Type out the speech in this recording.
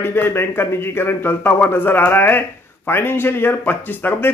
Bank का निजीकरण टलता हुआ नजर आ रहा है फाइनेंशियल ईयर 25 तक। अब।